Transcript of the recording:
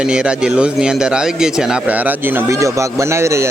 એની હરાજી લૂઝની અંદર આવી ગઈ છે અને આપણે હરાજીનો બીજો ભાગ બનાવી રહ્યા.